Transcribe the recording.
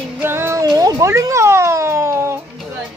Oh, galing ah.